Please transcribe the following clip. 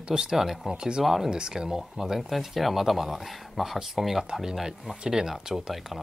としてはね、この傷はあるんですけども、全体的にはまだまだね、履き込みが足りない、綺麗な状態かな。